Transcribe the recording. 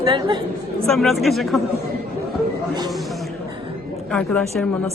Sen biraz geç kaldın. Arkadaşlarım bana.